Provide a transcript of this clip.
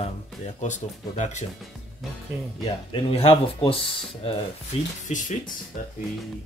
Their cost of production. Okay. Yeah. Then we have, of course, fish feeds that we